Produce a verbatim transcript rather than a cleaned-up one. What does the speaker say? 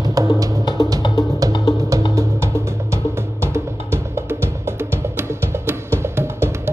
(no speech)